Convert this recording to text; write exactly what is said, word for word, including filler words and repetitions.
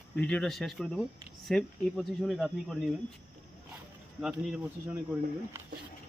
ভিডিওটা শেষ করে দেবো। সেম এই পজিশনে গাঁথনি করে নেবেন, গাঁথনির পজিশনে করে নেবেন।